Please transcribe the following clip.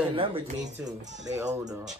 Number to Me too. They old though.